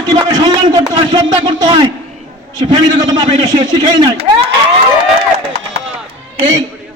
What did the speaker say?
কিভাবে সম্মান করতে হয়, শ্রদ্ধা করতে হয়, সে ফ্যামিলিগতভাবে এটা সে শিখেই নাই। এই।